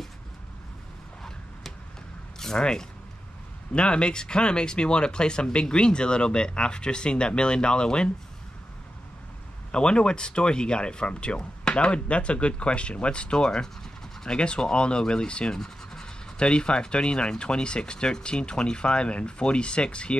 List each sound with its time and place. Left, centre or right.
2.3 s a sound: centre
2.6 s speech: centre
9.7 s speech: left
15.5 s speech: centre